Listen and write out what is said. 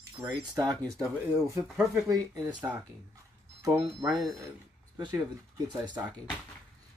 Great stocking stuff. It will fit perfectly in a stocking. Boom, right, especially if you have a good size stocking.